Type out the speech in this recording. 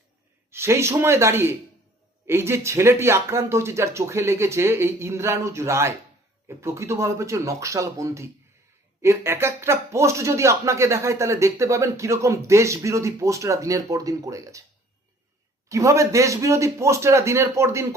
সেই সময় দাঁড়িয়ে এই যে ছেলেটি আক্রান্ত হয়েছে, যার চোখে লেগেছে, এই ইন্দ্রানুজ রায়, এ প্রকৃতভাবে হচ্ছে নকশালপন্থী। এর এক একটা পোস্ট যদি আপনাকে দেখায় তাহলে দেখতে পাবেন কিরকম দেশ বিরোধী পোস্ট এরা দিনের পর দিন করে গেছে, কিভাবে দেশ বিরোধী পোস্ট এরা দিনের পর দিন।